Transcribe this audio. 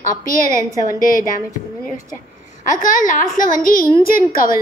அப்பியரன்ஸை வந்து டேமேஜ் பண்ணணும்னு யோசித்தேன். அதுக்காக லாஸ்ட்டில் வந்து இன்ஜின் கவர்.